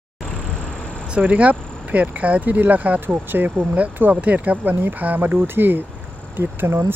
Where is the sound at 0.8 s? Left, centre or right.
Centre.